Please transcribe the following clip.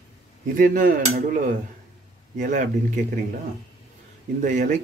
இது என்ன நடுவில் இலை அப்படின்னு கேட்குறீங்களா? இந்த இலை.